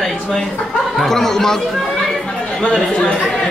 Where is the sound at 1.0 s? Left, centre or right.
Centre.